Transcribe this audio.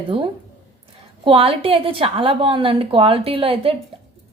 Quality అయితే చాలా బాగుందండి. క్వాలిటీలో అయితే.